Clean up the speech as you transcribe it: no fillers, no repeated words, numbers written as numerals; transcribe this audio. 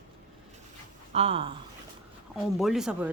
아, 멀리서 보여.